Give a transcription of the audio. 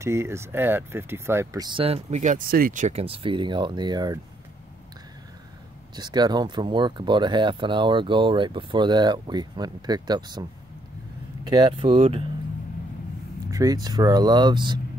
Is at 55%. We got city chickens feeding out in the yard. Just got home from work about a half an hour ago. Right before that, we went and picked up some cat food, treats for our loves.